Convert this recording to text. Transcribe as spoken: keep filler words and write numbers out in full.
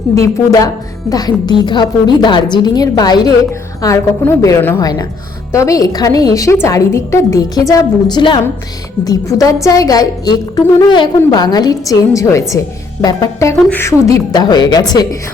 দীপুদা দীঘা, পুরী, দার্জিলিংয়ের বাইরে আর কখনো বেরোনো হয় না। তবে এখানে এসে চারিদিকটা দেখে যা বুঝলাম, দীপুদার জায়গায় একটু মনে হয় এখন বাঙালির চেঞ্জ হয়েছে, ব্যাপারটা এখন সুদীপদা হয়ে গেছে।